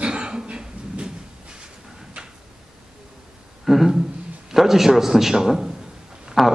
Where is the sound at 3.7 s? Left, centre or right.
Centre.